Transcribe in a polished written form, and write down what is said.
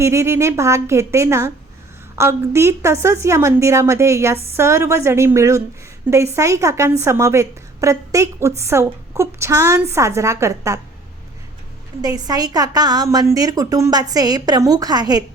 हिरिरीने भाग घेते ना, अगदी तसंच या मंदिरामध्ये या सर्वजणी मिळून देसाई काकांसमवेत प्रत्येक उत्सव खूप छान साजरा करतात. देसाई काका मंदिर कुटुंबाचे प्रमुख आहेत.